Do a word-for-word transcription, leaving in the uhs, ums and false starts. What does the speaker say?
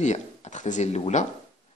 غتختزل الأولى.